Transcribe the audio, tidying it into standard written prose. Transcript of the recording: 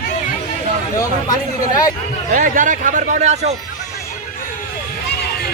এই যারা খাবার পাওনা আসো।